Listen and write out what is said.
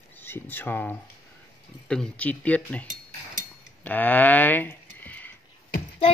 Xịn sò từng chi tiết này. Đấy.